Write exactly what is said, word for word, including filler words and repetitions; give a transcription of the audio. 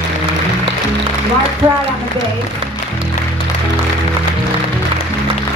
Mark Pratt on the bass.